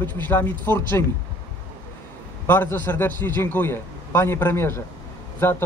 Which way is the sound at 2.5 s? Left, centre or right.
Left.